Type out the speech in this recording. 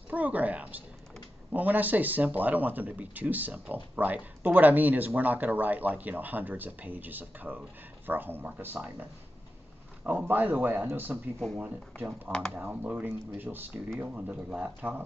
Programs. Well, when I say simple, I don't want them to be too simple, right? But what I mean is we're not going to write like, you know, hundreds of pages of code for a homework assignment. Oh, and by the way, I know some people want to jump on downloading Visual Studio onto their laptop.